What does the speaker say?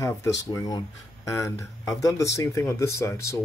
Have this going on, and I've done the same thing on this side. So